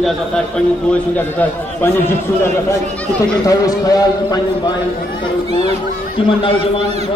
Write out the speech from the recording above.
عزت آسہِ، پننِس بٲے سُنٛد عزت آسہِ، پننِس زِٹھۍ سُنٛد عزت آسہِ۔ یِتھَے کٔنۍ تھاوو أسۍ خیال کہِ پننٮ۪ن باین خٲطرٕ کرو کٲم، تِمن نوجوانن۔